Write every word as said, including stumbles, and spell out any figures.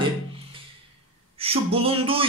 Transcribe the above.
Şu bulunduğu